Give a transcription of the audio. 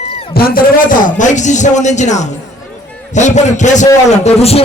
దాని తర్వాత mic system అందించిన హెల్పర్ కేశవ వాళ్ళు అంటే ఋషి.